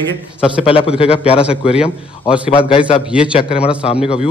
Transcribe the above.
सबसे पहले आपको दिखेगा प्यारा सा एक्वेरियम, और उसके बाद गाइस आप ये चेक करें हमारा सामने का व्यू।